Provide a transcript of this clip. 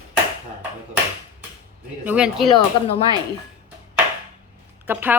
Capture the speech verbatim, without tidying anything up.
ค่ะแล้วก็ ยกเว้นกิโลกับหน่อไม้ กับเท้า